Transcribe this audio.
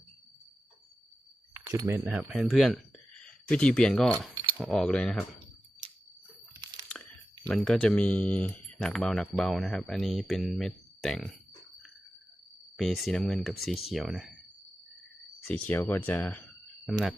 ชุดเม็ดนะครับให้เพื่อน วิธีเปลี่ยนก็เอาออกเลยนะครับ มันก็จะมีหนักเบาหนักเบานะครับ อันนี้เป็นเม็ดแต่ง มีสีน้ำเงินกับสีเขียวนะ สีเขียวก็จะ น้ำหนัก